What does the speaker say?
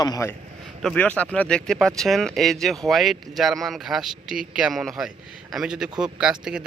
হয়। তো ভিউয়ার্স, আপনারা দেখতে পাচ্ছেন এই যে হোয়াইট জার্মান ঘাসটি কেমন হয়। আমি যদি খুব কাছ থেকে।